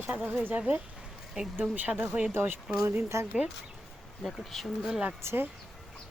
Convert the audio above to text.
সাদা হয়ে যাবে, একদম সাদা হয়ে 10-15 দিন থাকবে। দেখো কি সুন্দর লাগছে।